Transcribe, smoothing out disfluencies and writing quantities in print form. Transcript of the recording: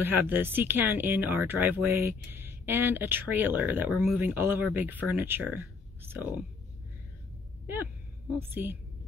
We have the SeCan in our driveway and a trailer that we're moving all of our big furniture. So yeah, we'll see.